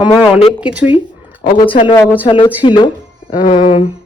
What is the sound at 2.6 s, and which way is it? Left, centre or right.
Speech, centre.